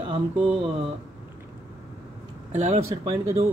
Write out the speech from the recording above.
हमको alarm set point का जो